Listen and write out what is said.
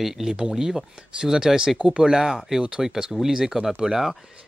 Les bons livres. Si vous vous intéressez qu'au polar et au truc, parce que vous lisez comme un polar,